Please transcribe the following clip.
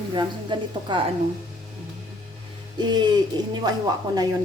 Grams, yung ganito ka ano. Hiniwa-hiwa ko na yon.